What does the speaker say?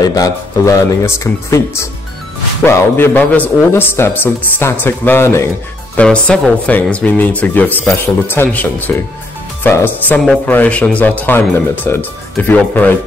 That the learning is complete. Well, the above is all the steps of static learning. There are several things we need to give special attention to. First, some operations are time limited. If you operate